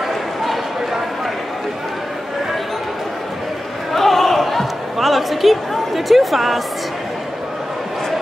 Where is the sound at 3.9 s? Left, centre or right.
Centre.